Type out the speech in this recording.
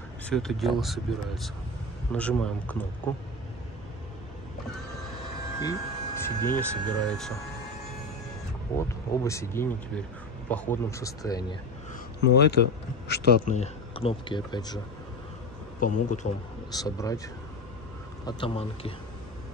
Все это дело собирается. Нажимаем кнопку, и сиденье собирается. Вот оба сиденья теперь в походном состоянии. Ну а это штатные кнопки, опять же, помогут вам собрать оттоманки.